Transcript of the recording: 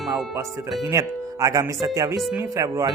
ઉપસ્થિત રહીને આગામી 27મી ફેબ્રુઆરી.